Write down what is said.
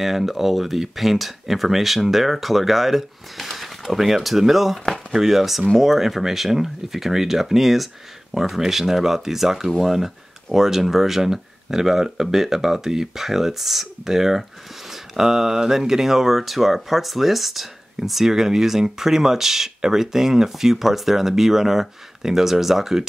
And all of the paint information there, color guide. Opening up to the middle, here we do have some more information, if you can read Japanese. More information there about the Zaku 1 origin version, and about a bit about the pilots there. Then getting over to our parts list, you can see we're going to be using pretty much everything. A few parts there on the B-Runner. I think those are Zaku